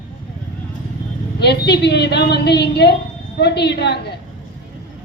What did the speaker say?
SDPI தான் வந்து இங்க போட்டியிடுறாங்க.